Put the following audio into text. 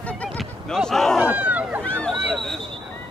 No, she wasn't. It wasn't outside then.